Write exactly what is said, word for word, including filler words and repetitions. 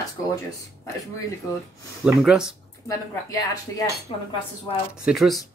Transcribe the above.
That's gorgeous. That is really good. Lemongrass? Lemongrass, yeah, actually, yes, lemongrass as well. Citrus?